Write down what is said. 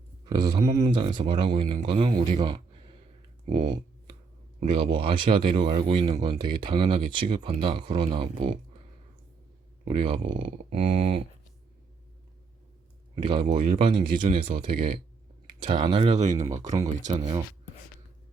그래서 3번 문장에서 말하고 있는 거는 우리가 뭐 아시아 대륙 알고 있는 건 되게 당연하게 취급한다. 그러나 뭐 우리가 뭐 일반인 기준에서 되게 잘 안 알려져 있는 막 그런 거 있잖아요.